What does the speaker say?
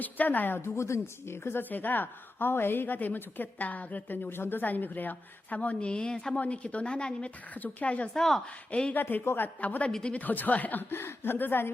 싶잖아요. 누구든지. 그래서 제가 A가 되면 좋겠다 그랬더니 우리 전도사님이 그래요. 사모님, 사모님 기도는 하나님이 다 좋게 하셔서 A가 될 것 같다. 나보다 믿음이 더 좋아요. 전도사님이.